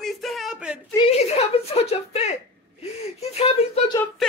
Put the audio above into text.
Needs to happen. See, he's having such a fit. He's having such a fit.